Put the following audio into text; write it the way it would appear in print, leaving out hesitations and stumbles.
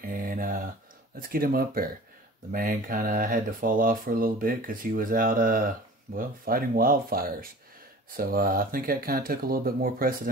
And let's get him up there. The man kind of had to fall off for a little bit because he was out, well, fighting wildfires. So I think that kind of took a little bit more precedence.